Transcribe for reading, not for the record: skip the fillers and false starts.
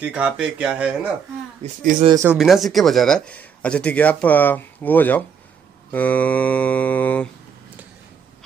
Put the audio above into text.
कि कहाँ पे क्या है, है ना? हाँ। इस वजह से वो बिना सीख के बजा रहा है। अच्छा ठीक है, आप वो बजाओ।